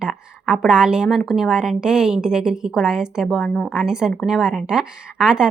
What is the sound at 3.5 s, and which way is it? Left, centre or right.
Speech, left.